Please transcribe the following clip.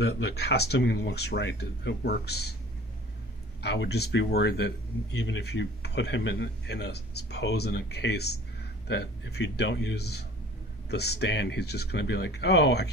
The costuming looks right. It works. I would just be worried that even if you put him in a pose in a case, that if you don't use the stand, he's just going to be like, oh, I